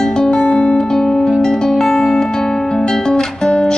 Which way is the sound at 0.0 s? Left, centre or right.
Centre.